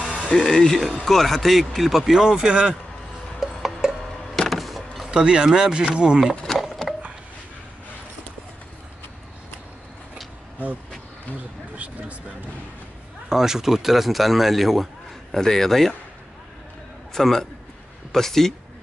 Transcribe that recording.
Corps حتى هي كل بابيون فيها تضييع ماء باش نشوفوه منين. شفتوا ال trace نتاع الماء اللي هو هذا يضيع، فما pastille.